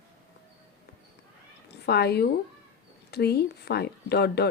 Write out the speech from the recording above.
5 3 5 dot dot.